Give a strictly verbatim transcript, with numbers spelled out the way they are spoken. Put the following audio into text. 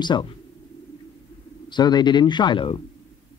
Himself. So they did in Shiloh.